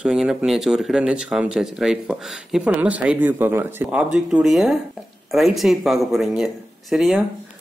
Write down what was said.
So இங்கே என்ன பண்ணியாச்சு, ஒரு ஹிடன் எட்ஜ் காமிச்சாச்சு. ரைட். இப்போ நம்ம சைட் வியூ பார்க்கலாம். சரி, ஆப்ஜெக்டுடைய ரைட் சைட் பார்க்க போகிறீங்க, சரியா?